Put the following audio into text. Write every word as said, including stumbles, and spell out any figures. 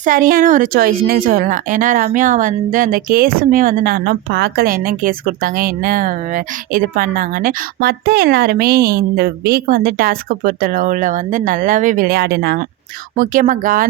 சரியான ஒரு சாய்ஸ்னே சொல்லலாம். ஏன்னா ரம்யா வந்து அந்த கேஸுமே வந்து நான் இன்னும் பார்க்கல, என்ன கேஸ் கொடுத்தாங்க, என்ன இது பண்ணாங்கன்னு. மற்ற எல்லாருமே இந்த வீக் வந்து டாஸ்க்கை பொறுத்தளவில் வந்து நல்லாவே விளையாடினாங்க. முக்கியமாக.